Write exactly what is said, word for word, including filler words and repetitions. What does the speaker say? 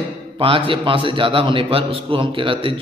पाँच या पाँच से ज़्यादा होने पर उसको हम क्या कहते हैं?